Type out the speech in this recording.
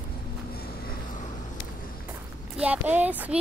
Yep, it's.